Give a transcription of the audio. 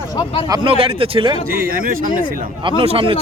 আপনিও গাড়িতে ছিলেন? জি, আমিও সামনে ছিলাম। আপনিও সামনে।